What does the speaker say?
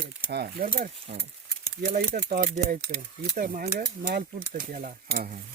बरोबर. याला इथं टॉप द्यायचं, इथं माग माल फुटतं त्याला. हा हा.